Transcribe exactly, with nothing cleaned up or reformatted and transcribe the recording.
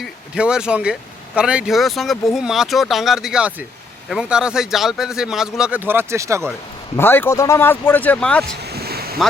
ঢেউয়ের সঙ্গে, কারণ এই ঢেউয়ের সঙ্গে বহু মাছও ডাঙ্গার দিকে আসে এবং তারা সেই জাল পেতে সেই মাছগুলোকে ধরার চেষ্টা করে। ভাই, কতটা মাছ পড়েছে? মাছ মাছ।